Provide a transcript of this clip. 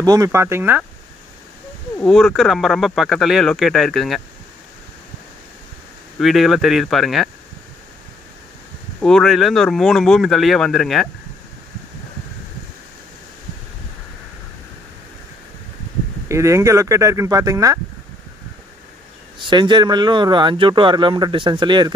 பூமி பார்த்தீங்கன்னா ஊருக்கு ரொம்ப ரொம்ப பக்கத்துலேயே லொக்கேட் ஆகிருக்குதுங்க. வீடுகளாக தெரியுது பாருங்கள். ஊரிலேருந்து ஒரு 3 பூமி தள்ளியே வந்துடுங்க. இது எங்கே லொக்கேட் ஆயிருக்குன்னு பார்த்தீங்கன்னா செஞ்சேரி மலையிலும் ஒரு 5 to 6 kilometre டிஸ்டன்ஸ்லேயே இருக்குது.